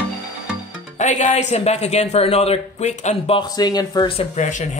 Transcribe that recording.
Hi guys, I'm back again for another quick unboxing and first impression.